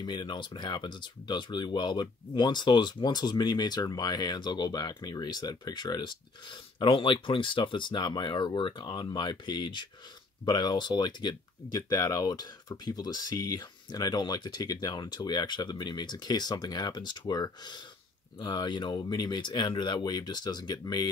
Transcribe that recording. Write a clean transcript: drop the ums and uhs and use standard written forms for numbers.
Minimate announcement happens, it does really well. But once those Minimates are in my hands, I'll go back and erase that picture. I don't like putting stuff that's not my artwork on my page, but I also like to get that out for people to see, and I don't like to take it down until we actually have the Minimates in case something happens to where you know, Minimates end or that wave just doesn't get made.